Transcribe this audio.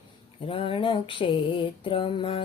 રણક્ષેત્રમાં.